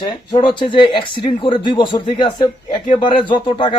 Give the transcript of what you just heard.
সেটা হচ্ছে যে অ্যাক্সিডেন্ট করে 2 বছর থেকে আছে, একেবারে যত টাকা।